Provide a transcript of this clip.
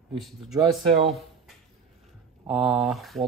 This is the dry cell. What